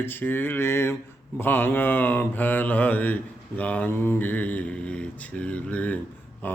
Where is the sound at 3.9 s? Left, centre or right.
Left.